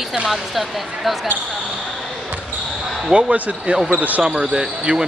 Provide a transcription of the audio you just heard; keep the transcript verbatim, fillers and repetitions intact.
Teach them all the stuff that those guys taught me. What was it over the summer that you and